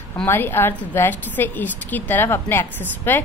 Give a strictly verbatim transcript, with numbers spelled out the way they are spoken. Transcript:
हमारी अर्थ वेस्ट से ईस्ट की तरफ अपने एक्सिस पे।